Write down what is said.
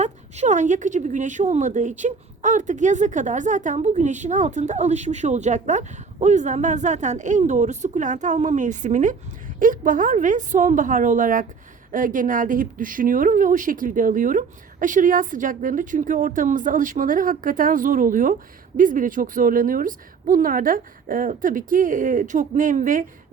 Şu an yakıcı bir güneş olmadığı için artık yaza kadar zaten bu güneşin altında alışmış olacaklar. O yüzden ben zaten en doğru sukulent alma mevsimini ilkbahar ve sonbahar olarak genelde hep düşünüyorum ve o şekilde alıyorum. Aşırı yaz sıcaklarında çünkü ortamımıza alışmaları hakikaten zor oluyor. Biz bile çok zorlanıyoruz. Bunlar da tabii ki çok nem ve